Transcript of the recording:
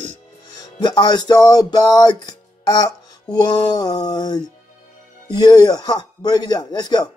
Then I start back at 1. Yeah, huh, break it down. Let's go.